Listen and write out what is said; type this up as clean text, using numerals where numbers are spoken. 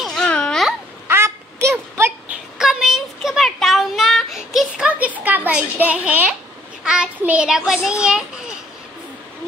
आपके ऊपर कमेंट्स के बताओ ना किसका किसका बर्थडे है। आज मेरा बर्थडे है।